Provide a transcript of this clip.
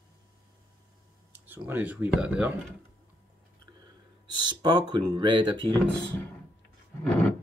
So I'm going to just leave that there. Sparkling red appearance.